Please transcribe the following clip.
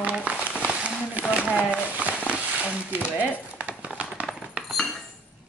I'm gonna go ahead and do it.